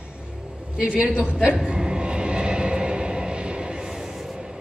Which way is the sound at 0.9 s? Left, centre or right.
Right.